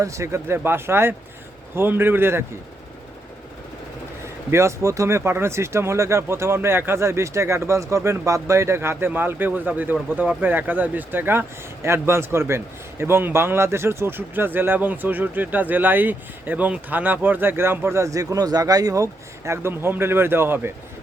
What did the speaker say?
সেক্ষেত্রে বাসায় home delivery দিয়ে থাকি। বিয়াস প্রথমে পাঠানোর সিস্টেম হলে গিয়ে প্রথমে আপনি 1020 টাকা অ্যাডভান্স করবেন, বাদ বাকি টাকা হাতে মাল পেয়ে বুঝতে আপনি দিতে পারেন। প্রথমে আপনি 1020 টাকা অ্যাডভান্স করবেন এবং বাংলাদেশের 64টা জেলা এবং 64টা জেলায় এবং থানা পর্যায়ে, গ্রাম পর্যায়ে যে কোনো জায়গায় হোক একদম হোম ডেলিভারি দেওয়া হবে।